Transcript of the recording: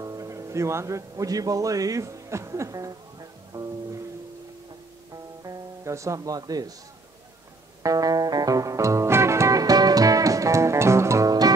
A few hundred, would you believe? Go something like this.